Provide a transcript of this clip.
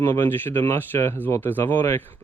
Będzie 17 zł za worek.